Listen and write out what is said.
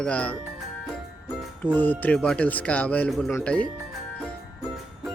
2-3 బాటిల్స్గా available ఉంటాయి.